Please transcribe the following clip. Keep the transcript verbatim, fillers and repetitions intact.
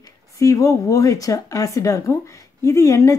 COOH ஆசிடாக இருக்கும். இது NH.